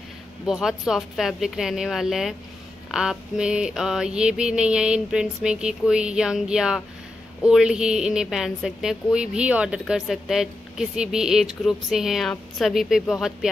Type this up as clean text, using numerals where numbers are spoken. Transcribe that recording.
बहुत soft fabric रहने वाला है। आप में ये भी नहीं है इन प्रिंट्स में कि कोई यंग या ओल्ड ही इन्हें पहन सकते हैं, कोई भी ऑर्डर कर सकता है, किसी भी एज ग्रुप से हैं आप, सभी पे बहुत प्यारा।